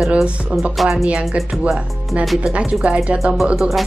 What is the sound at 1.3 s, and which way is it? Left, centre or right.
Speech, right.